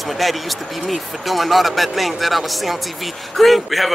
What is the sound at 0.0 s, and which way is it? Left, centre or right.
A man's voice, centre.